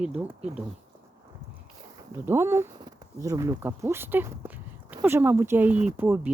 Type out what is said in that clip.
Іду, іду. Додому, зроблю капусти. То вже, мабуть, я її пообідаю.